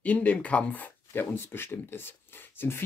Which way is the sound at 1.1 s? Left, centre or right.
Left.